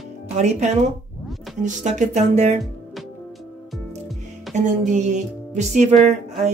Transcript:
body panel and just stuck it down there. And then the receiver, I